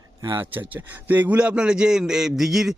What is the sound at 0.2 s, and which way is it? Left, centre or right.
Speech, right.